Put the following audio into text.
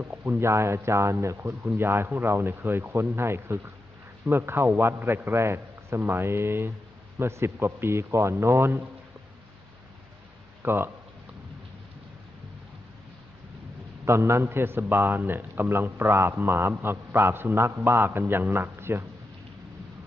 คุณยายอาจารย์เนี่ยคุณยายของเราเนี่ยเคยค้นให้คือ เมื่อเข้าวัดแรกๆสมัยเมื่อ10 กว่าปีก่อนโน้น ก็ ตอนนั้นเทศบาลเนี่ยกำลังปราบหมาปราบสุนัขบ้ากันอย่างหนักเชียว